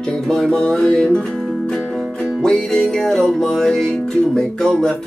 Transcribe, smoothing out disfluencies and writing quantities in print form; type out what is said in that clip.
Change my mind. Waiting at a light to make a left.